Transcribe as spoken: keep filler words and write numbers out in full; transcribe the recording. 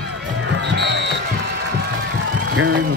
Carrying the